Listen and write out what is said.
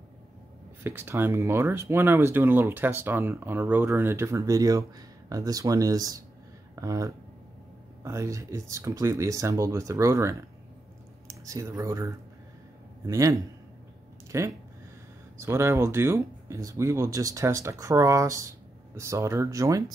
Fixed timing motors. One I was doing a little test on a rotor in a different video. This one is it's completely assembled with the rotor in it. See the rotor in the end. Okay, so what I will do is we will just test across the solder joints.